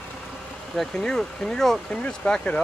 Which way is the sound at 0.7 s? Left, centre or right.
Centre.